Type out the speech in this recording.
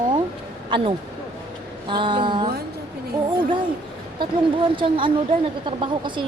Ano? 3 buwan siya. Oo, day. 3 buwan siyang ano, day, nagtatrabaho kasi.